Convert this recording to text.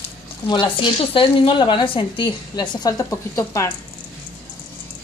Como la siento, ustedes mismos la van a sentir. Le hace falta poquito pan.